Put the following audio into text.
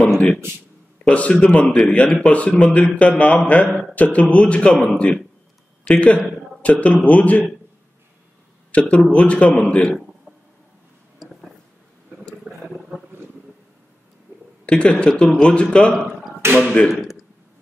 मंदिर, प्रसिद्ध मंदिर यानी प्रसिद्ध मंदिर का नाम है चतुर्भुज का मंदिर। ठीक है, चतुर्भुज का मंदिर। ठीक है, चतुर्भुज का मंदिर।